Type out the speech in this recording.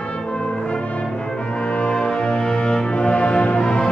(no speech)